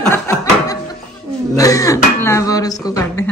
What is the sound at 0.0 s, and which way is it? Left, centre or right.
Chuckle, centre.